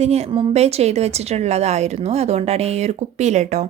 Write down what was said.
ഇത് മുമ്പേ ചെയ്ത് വെച്ചിട്ടുള്ളതായിരുന്നു, അതുകൊണ്ടാണ് ഈ ഒരു കുപ്പിയിൽ കേട്ടോ.